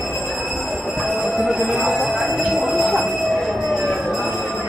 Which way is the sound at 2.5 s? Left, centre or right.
Centre.